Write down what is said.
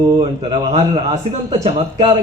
అంటారు. వారు రాసినంత చమత్కారం.